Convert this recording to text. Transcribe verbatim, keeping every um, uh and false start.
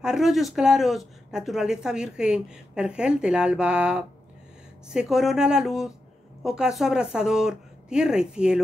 Arroyos claros, naturaleza virgen, vergel del alba. Se corona la luz, ocaso abrasador, tierra y cielo.